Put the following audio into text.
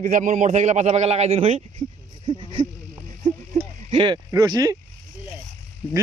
মোর motorcycle পাছা পাকা লাগাই দিন হই। হে রশি।